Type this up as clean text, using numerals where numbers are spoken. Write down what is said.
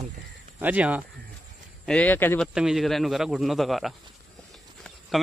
अजी हाँ, ये कैसी बदतमीजी करे, करा घुटनों तक आ रहा।